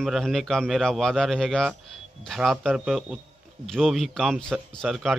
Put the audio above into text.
रहने का मेरा वादा रहेगा। धरातल पर जो भी काम सरकार।